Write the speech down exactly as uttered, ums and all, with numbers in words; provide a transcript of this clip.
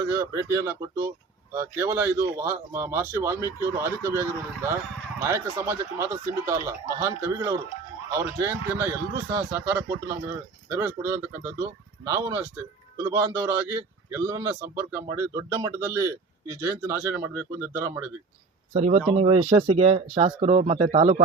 ಭೇಟಿಯನ್ನ ಕೊಟ್ಟು ಆ, ಕೇವಲ ಇದು ವಾ- ಮ- ಮಹರ್ಷಿ ವಾಲ್ಮೀಕಿಯವರು ಆದಿಕವಿಯಾಗಿರುವುದರಿಂದ ನಾಯಕ ಸಮಾಜಕ್ಕೆ ಮಾತ್ರ ಸೀಮಿತ ಅಲ್ಲ, ಮಹಾನ್ ಕವಿಗಳವರು. ಅವರ ಜಯಂತಿಯನ್ನ ಎಲ್ಲರೂ ಸಹ ಸಹಕಾರ ಕೊಟ್ಟು ನಮ್ಗೆ ನೆರವೇರಿಸಿಕೊಟ್ಟಿರ್ತಕ್ಕಂಥದ್ದು. ನಾವು ಅಷ್ಟೇ ಕುಲಬಾಂಧವರಾಗಿ ಎಲ್ಲರನ್ನ ಸಂಪರ್ಕ ಮಾಡಿ ದೊಡ್ಡ ಮಟ್ಟದಲ್ಲಿ ಈ ಜಯಂತಿನ ಆಚರಣೆ ಮಾಡಬೇಕು ಅಂತ ನಿರ್ಧಾರ ಮಾಡಿದ್ವಿ. ಸರ್, ಇವತ್ತಿನ ಯಶಸ್ಸಿಗೆ ಶಾಸಕರು ಮತ್ತು ತಾಲೂಕು.